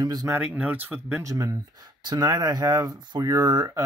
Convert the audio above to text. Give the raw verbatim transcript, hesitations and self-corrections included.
Numismatic Notes with Benjamin. Tonight I have for your uh,